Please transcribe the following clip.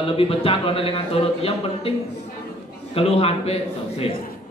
Lebih becat warna dengan turut. Yang penting keluhan pe selesai.